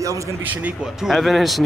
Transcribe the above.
The other one's gonna be Shaniqua. Evan and Shaniqua.